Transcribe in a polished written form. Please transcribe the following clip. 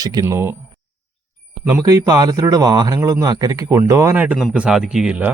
നമുക്ക് ഈ പാലത്തിലൂടെ വാഹനങ്ങളൊന്നും അക്കരയ്ക്ക് കൊണ്ടുപോകാനായിട്ട് നമുക്ക് സാധിക്കുകയില്ല.